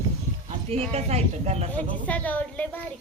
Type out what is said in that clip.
आणि ते हे कसं आहे गल्ला? ह्याची सजावट लय भारी.